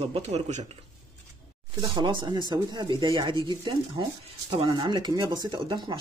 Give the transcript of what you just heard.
اظبطه واوريكم شكله كده. خلاص أنا سويتها بايديا عادي جدا اهو. طبعا أنا عامله كمية بسيطة قدامكم.